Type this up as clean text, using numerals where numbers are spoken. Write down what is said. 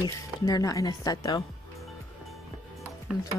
They're not in a set though. This